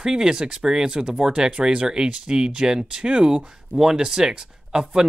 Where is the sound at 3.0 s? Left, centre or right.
Right.